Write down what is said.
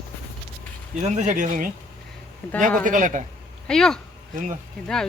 ഇതെന്ത് ചെടിയാ സുമി? ഞാൻ കൊത്തിക്കളയട്ടെ? അയ്യോ. ഇതെന്താ? ഇത്?